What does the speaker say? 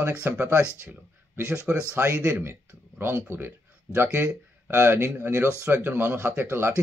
অনেক সিম্প্যাথাইজ ছিল, বিশেষ করে সাঈদের মৃত্যু রংপুরের, যাকে নিরস্ত্র একজন মানুষ হাতে একটা লাঠি।